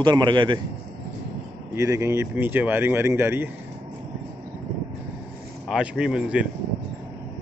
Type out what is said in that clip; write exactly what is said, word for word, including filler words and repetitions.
कबूतर मर गए थे। ये देखेंगे, ये नीचे वायरिंग वायरिंग जा रही है। आठवीं मंजिल।